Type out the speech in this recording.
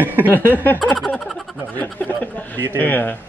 No, really. Do you think? Yeah.